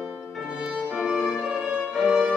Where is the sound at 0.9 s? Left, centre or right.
Centre.